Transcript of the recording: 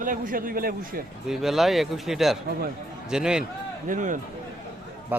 বেলা 21, দুই বেলা 21। দুই বেলায় 21 litre. Genuine? Genuine.